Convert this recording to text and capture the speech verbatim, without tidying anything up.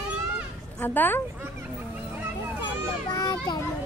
आता.